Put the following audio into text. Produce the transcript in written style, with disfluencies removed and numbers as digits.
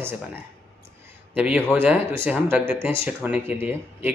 से बनाएं। जब ये हो जाए तो इसे हम रख देते हैं सेट होने के लिए। एक।